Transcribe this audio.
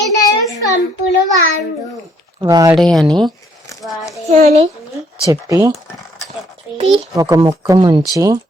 పంపున వాడు వాడే అని చెప్పి ఒక ముక్క ముంచి.